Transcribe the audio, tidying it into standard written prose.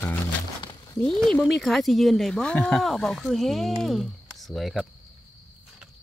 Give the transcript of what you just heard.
นี่บ่มีขาสิยืนได้บ่ เว้าคือแฮง สวยครับ